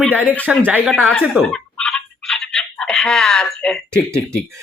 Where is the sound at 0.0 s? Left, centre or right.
Centre.